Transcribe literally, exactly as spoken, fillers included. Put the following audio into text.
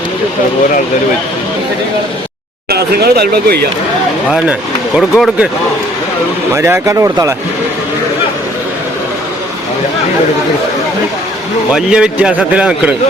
എത്ര പോലെ ആൾക്കാർ വെച്ചു. തല്ലൊക്കെ വയ്യ. അതന്നെ, കൊടുക്ക് കൊടുക്ക്, മര്യാദക്കാണ്ട് കൊടുത്താളെ. വലിയ വ്യത്യാസത്തിലാണ് നിൽക്കണത്.